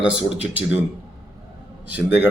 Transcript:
सोडचिठ्ठी देऊन शिंदे.